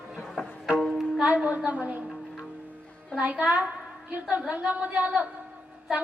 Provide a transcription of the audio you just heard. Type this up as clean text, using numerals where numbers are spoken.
काय बोलता म्हणे. पण ऐका, कीर्तन रंगामध्ये आलं.